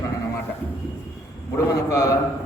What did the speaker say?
అన్నమాట. ఇప్పుడు మనొక.